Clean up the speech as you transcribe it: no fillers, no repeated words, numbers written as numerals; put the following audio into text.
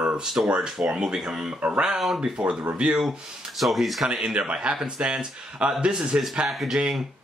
Storage for moving him around before the review. So he's kind of in there by happenstance. This is his packaging.